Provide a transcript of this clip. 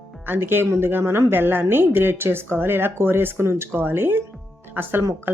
అందుకే ముందుగా మనం బెల్లాన్ని గ్రేట్ చేసుకోవాలి. ఇలా కోరేసుకుని ఉంచుకోవాలి. అస్సలు ముక్కలు.